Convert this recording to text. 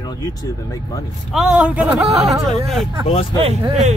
On YouTube and make money. Oh, we're gonna make money too. Okay. But let's Hey, hey.